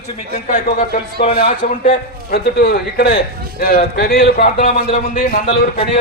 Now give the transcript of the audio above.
మీకు ఇంకా ఎక్కువగా తెలుసుకోవాలని ఆశ ఉంటే ప్రొద్దుటూరు ఇక్కడే పెనియేలు ప్రార్థనా మందిరం ఉంది, నందలూరు పెనియేలు.